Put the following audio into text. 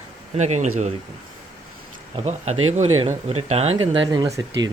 എന്നൊക്കെ നിങ്ങൾ ചോദിക്കും. അപ്പോൾ അതേപോലെയാണ് ഒരു ടാങ്ക് എന്തായാലും നിങ്ങൾ സെറ്റ്.